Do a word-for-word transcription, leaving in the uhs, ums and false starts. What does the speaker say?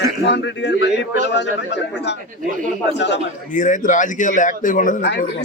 జగన్మోహన్ రెడ్డి గారు మళ్ళీ పిలవాలి మిమ్మల్ని చాలా మంది. మీరైతే రాజకీయాల్లో యాక్టివ్గా ఉండాలని నేను కోరుకుంటున్నాను.